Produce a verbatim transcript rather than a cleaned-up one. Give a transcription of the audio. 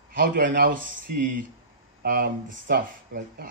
How do I now see um, the stuff? Like,